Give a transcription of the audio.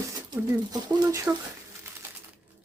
Один пакуночок.